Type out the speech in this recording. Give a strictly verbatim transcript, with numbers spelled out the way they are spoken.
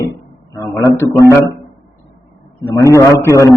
நாம் வளர்த்து கொண்டால் இந்த மனித வாழ்க்கை வரும்.